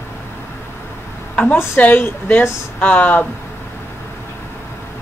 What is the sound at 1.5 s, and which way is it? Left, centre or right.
Speech, left.